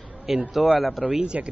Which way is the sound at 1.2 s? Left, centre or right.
Right.